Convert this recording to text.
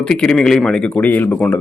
கிருமிகளையும் அழிக்கக்கூடிய இயல்பு கொண்டது.